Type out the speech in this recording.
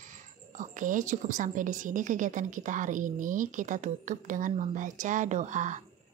Oke, cukup sampai di sini kegiatan kita hari ini. Kita tutup dengan membaca doa.